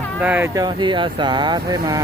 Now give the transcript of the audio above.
ได้เจ้าหน้าที่อาสาให้มา